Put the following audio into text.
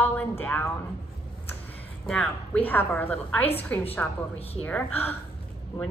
Fallen down. Now we have our little ice cream shop over here. When